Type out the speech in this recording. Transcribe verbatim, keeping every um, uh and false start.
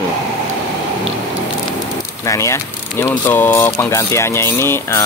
Nah ini ya, ini untuk penggantiannya ini.